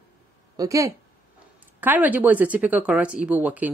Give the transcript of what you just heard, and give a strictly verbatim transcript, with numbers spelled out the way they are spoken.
Okay. Cairo Ojougboh is a typical correct Igbo working.